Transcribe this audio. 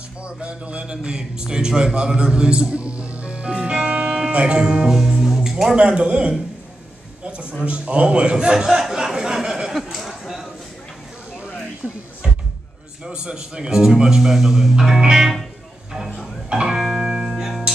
More mandolin in the stage right monitor, please. Thank you. More mandolin? That's a first. Always. There is no such thing as too much mandolin.